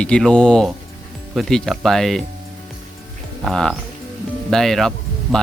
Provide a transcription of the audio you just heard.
กิโล เพื่อที่จะไป ได้รับใบ